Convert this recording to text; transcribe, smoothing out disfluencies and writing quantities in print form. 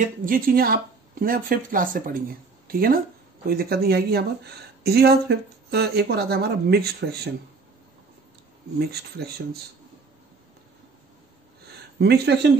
ये चीजें आपने फिफ्थ क्लास से पढ़ी हैं, ठीक है ना, कोई दिक्कत नहीं आएगी यहाँ पर। इसी बात फिफ्थ एक और आता है हमारा mixed fraction. Mixed fractions, mixed fraction.